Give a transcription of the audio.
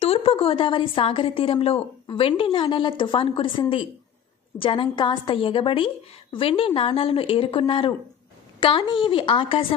తూర్పుగోదావరి సాగర తీరంలో వెండి నాణాల తుఫాన్ కురిసింది. జనం కాస్త ఎగబడి వెండి నాణాలను ఏరుకున్నారు. కానీ ఇవి ఆకాశం.